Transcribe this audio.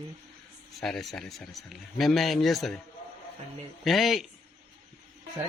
సరే సరే సరే సరే. మేమే ఏం చేస్తుంది? ఏయ్. సరే.